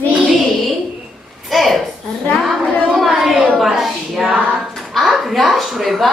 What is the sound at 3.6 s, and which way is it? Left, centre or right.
A woman's voice, centre.